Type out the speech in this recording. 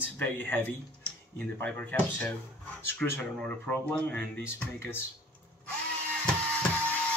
It's very heavy in the Piper Cub, so screws are not a problem, and this makes us.